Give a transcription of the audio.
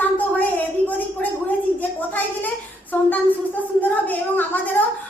হয়ে এদিক ওদিক করে ঘুরেছি যে কোথায় গেলে সন্তান সুস্থ সুন্দর হবে এবং আমাদেরও।